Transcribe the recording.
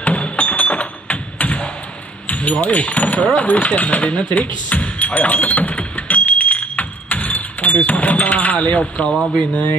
Du har gjort det før, da. Du kjenner dine triks. Ja. Det er du som har fått den herlige oppgava å begynne.